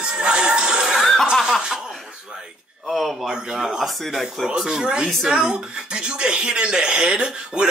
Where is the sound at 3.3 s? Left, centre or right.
Centre.